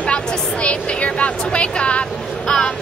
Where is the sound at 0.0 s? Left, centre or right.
Left.